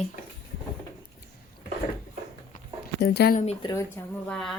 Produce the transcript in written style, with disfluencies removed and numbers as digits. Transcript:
તો ચાલો મિત્રો, જમવા.